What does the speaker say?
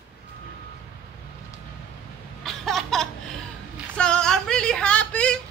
So I'm really happy.